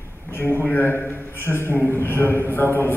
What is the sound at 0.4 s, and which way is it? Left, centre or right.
A man's voice, left.